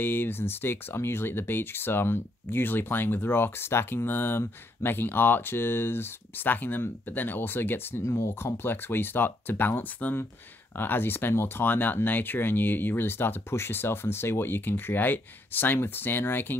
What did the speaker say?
Leaves and sticks. I'm usually at the beach, so I'm usually playing with rocks, stacking them, making arches, stacking them, but then it also gets more complex where you start to balance them as you spend more time out in nature and you really start to push yourself and see what you can create. Same with sand raking.